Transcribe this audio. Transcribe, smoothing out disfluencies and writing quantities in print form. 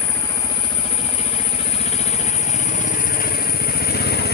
(no speech)